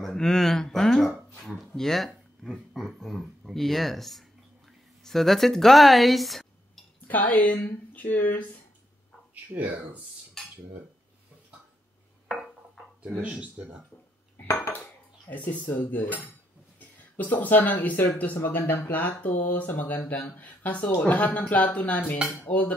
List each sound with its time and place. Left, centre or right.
0.0 s speech: centre
7.1 s speech: left
9.3 s speech: right
13.2 s speech: centre
14.3 s dishes: left
14.7 s dishes: left
17.0 s speech: left